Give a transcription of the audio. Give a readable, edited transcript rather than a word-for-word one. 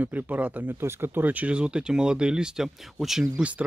Препаратами, то есть которые через вот эти молодые листья очень быстро.